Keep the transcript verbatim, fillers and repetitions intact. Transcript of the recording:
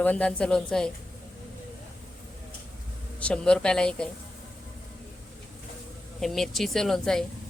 करवंदांचं लोणचं आहे, शंभर रुपयाला एक आहे. हे मिरचीचं लोणचं आहे.